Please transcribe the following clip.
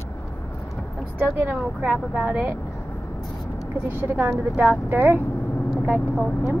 I'm still giving him crap about it because he should have gone to the doctor, like I told him.